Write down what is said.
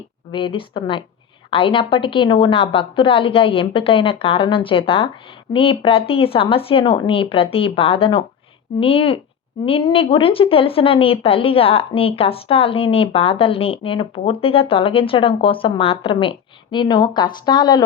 వేధిస్తున్నాయి. అయినప్పటికీ నువ్వు నా భక్తురాలిగా ఎంపికైన కారణం చేత నీ ప్రతి సమస్యను, నీ ప్రతి బాధను, నిన్ని గురించి తెలిసిన నీ తల్లిగా నీ కష్టాల్ని, నీ బాధల్ని నేను పూర్తిగా తొలగించడం కోసం మాత్రమే నిన్ను కష్టాలలో.